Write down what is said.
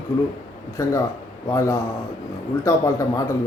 ముఖ్యంగా వాళ్ళ ఉల్టా పల్టా మాటలు.